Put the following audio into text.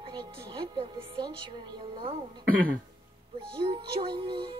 But I can't build the sanctuary alone. Will you join me?